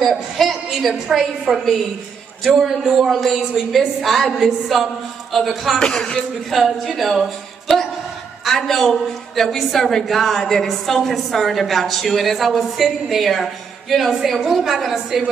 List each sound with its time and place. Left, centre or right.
0.0 s a woman's voice: centre
1.5 s a woman's voice: centre
3.1 s a woman's voice: centre
5.8 s speech: centre
6.5 s a woman's voice: centre